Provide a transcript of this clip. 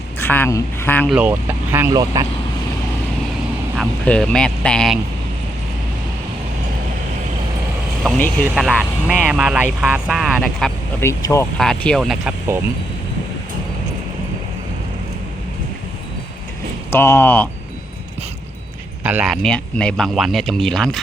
ข้างห้างโลตัส อำเภอแม่แตง ตรงนี้คือตลาดแม่มาลัยพลาซ่านะครับ ริโชคพาเที่ยวนะครับผม ก็ ตลาดเนี้ยในบางวันเนี่ยจะมีร้าน